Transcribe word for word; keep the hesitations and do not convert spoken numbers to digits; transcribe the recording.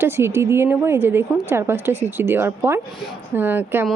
City দিয়ে নেবো। এই যে দেখুন, চার পাঁচটা সিটি দেওয়ার পর কেমন।